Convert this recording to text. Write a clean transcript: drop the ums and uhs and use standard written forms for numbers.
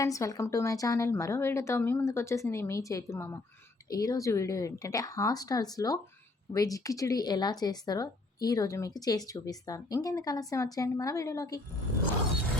Friends, welcome to my channel. మరో వీడియోతో మీ ముందుకు వచ్చేసింది మీ చైతు మామ. ఈరోజు వీడియో ఏంటంటే హాస్టల్స్లో వెజ్ కిచిడి ఎలా చేస్తారో ఈరోజు మీకు చేసి చూపిస్తాను. ఇంకెందుకు ఆలస్యం, వచ్చేయండి మన వీడియోలోకి.